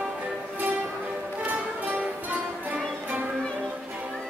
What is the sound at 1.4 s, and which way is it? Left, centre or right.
Music, right.